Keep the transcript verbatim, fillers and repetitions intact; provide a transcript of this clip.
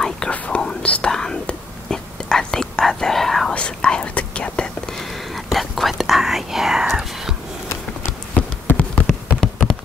Microphone stand it at the other house. I have to get it. Look what I have.